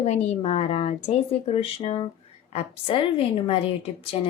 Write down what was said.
મારા જય શ્રી કૃષ્ણ. આપ સર્વેનું મારી યુટ્યુબ ચેનલ.